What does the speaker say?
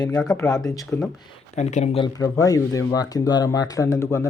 గాక. ప్రార్థించుకుందాం. కనికరం గల ప్రభా, ఈ ఉదయం వాక్యం ద్వారా మాట్లాడినందుకు వందనాలు.